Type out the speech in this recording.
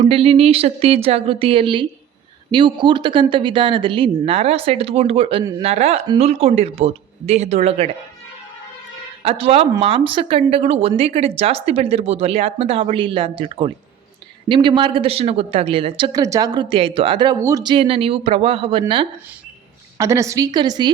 ಕುಂಡಲಿನಿ ಶಕ್ತಿ ಜಾಗೃತಿಯಲ್ಲಿ ನೀವು ಕೂರ್ತಕ್ಕಂಥ ವಿಧಾನದಲ್ಲಿ ನರ ಸೆಳೆದುಕೊಂಡು ನರ ನುಲ್ಕೊಂಡಿರ್ಬೋದು ದೇಹದೊಳಗಡೆ, ಅಥವಾ ಮಾಂಸಖಂಡಗಳು ಒಂದೇ ಕಡೆ ಜಾಸ್ತಿ ಬೆಳೆದಿರ್ಬೋದು, ಅಲ್ಲಿ ಆತ್ಮದ ಹಾವಳಿ ಇಲ್ಲ ಅಂತ ಇಟ್ಕೊಳ್ಳಿ. ನಿಮಗೆ ಮಾರ್ಗದರ್ಶನ ಗೊತ್ತಾಗಲಿಲ್ಲ, ಚಕ್ರ ಜಾಗೃತಿ ಆಯಿತು, ಅದರ ಊರ್ಜೆಯನ್ನು ನೀವು ಪ್ರವಾಹವನ್ನು ಅದನ್ನು ಸ್ವೀಕರಿಸಿ.